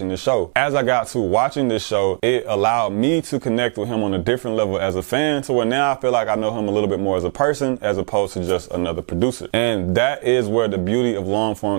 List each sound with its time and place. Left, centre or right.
0.2 s speech: centre